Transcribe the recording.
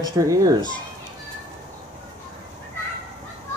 Extra ears.